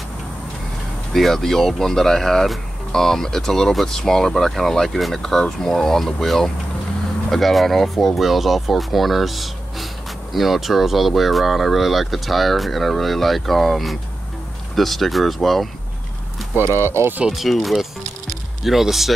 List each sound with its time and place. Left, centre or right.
1.1 s speech: centre
16.6 s speech: right
17.3 s speech: centre